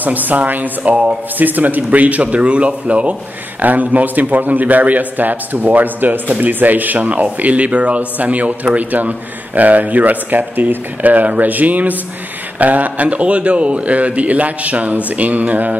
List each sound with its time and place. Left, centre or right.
0.0 s a man's voice: right